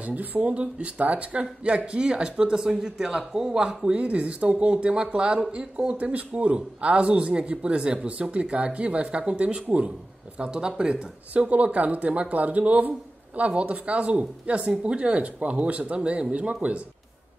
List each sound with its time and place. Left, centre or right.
0.0 s a man's voice: right
0.5 s a man's voice: right
4.0 s speech: right
5.9 s a man's voice: right
9.7 s a man's voice: right
10.4 s a man's voice: right